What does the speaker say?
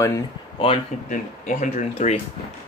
103.